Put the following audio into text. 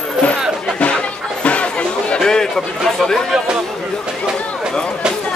Eh, t'as plus de salé? Non.